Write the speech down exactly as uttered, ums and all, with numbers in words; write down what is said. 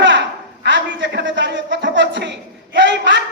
আমি যেখানে দাঁড়িয়ে কথা বলছি, এই মাঠ।